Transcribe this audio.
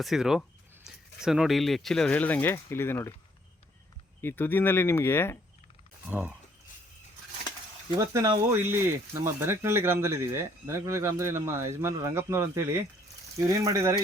ಕರೆಸಿದ್ರು. So ನೋಡಿ, ಇಲ್ಲಿ actually ಅವ್ರು ಹೇಳ್ದಂಗೆ ಇಲ್ಲಿದೆ ನೋಡಿ, ಈ ತುದಿನಲ್ಲಿ ನಿಮಗೆ. ಇವತ್ತು ನಾವು ಇಲ್ಲಿ ನಮ್ಮ ಬೆನಕನಹಳ್ಳಿ ಗ್ರಾಮದಲ್ಲಿದ್ದೀವಿ. ಬೆನಕನಹಳ್ಳಿ ಗ್ರಾಮದಲ್ಲಿ ನಮ್ಮ ಯಜಮಾನರು ರಂಗಪ್ಪನವ್ರು ಅಂತೇಳಿ ಇವ್ರು ಏನು ಮಾಡಿದ್ದಾರೆ.